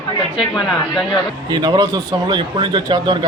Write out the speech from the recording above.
ప్రత్యేకమైన ధన్యవాదాలు. ఈ నవరాత్రోత్సవంలో ఎప్పటి నుంచో చేద్దామని.